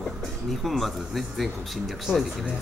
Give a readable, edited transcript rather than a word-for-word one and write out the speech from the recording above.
日本まずね、全国侵略しないといけない。